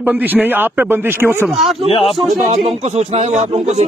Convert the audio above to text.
बंदिश नहीं, आप पे बंदिश क्यों? ये आप लोगों को सोचना है, वो आप लोगों को।